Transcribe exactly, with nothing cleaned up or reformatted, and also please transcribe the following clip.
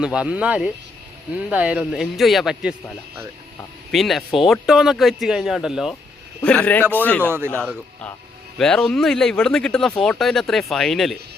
ഒന്ന് വന്നാല് എന്തായാലും ഒന്ന് എൻജോയ് ചെയ്യാൻ പറ്റിയ സ്ഥലം. അതെ. ആ, പിന്നെ ഫോട്ടോ എന്നൊക്കെ വെച്ച് കഴിഞ്ഞാണ്ടല്ലോ ഒരു രക്ഷയില്ല. നഷ്ടബോധം തോന്നത്തില്ല ആർക്കും. ആ, വേറെ ഒന്നുമില്ല, ഇവിടുന്ന് കിട്ടുന്ന ഫോട്ടോന്റെ അത്രയും ഫൈനല്.